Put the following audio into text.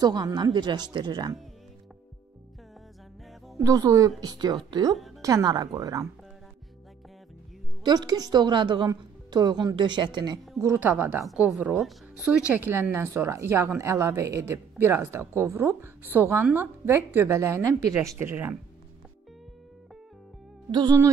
Soğanla birləşdirirəm. Duzlayıb, istiotlayıb kənara qoyuram. Dördkünc doğradığım toyuğun döş ətini quru tavada qovurub, suyu çəkiləndən sonra yağını əlavə edib biraz da qovurub, soğanla və göbələklə birləşdirirəm. Duzunu.